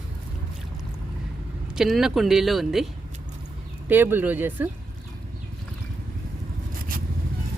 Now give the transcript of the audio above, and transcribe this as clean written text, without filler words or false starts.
చిన్న కుండీలో ఉంది టేబుల్ రోజెస్.